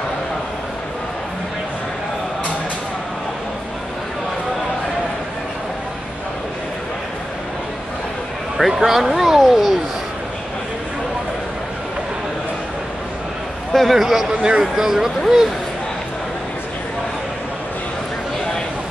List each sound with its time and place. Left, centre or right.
8.5 s speech: centre
13.7 s a man's voice: centre
14.4 s speech: right
14.8 s speech: centre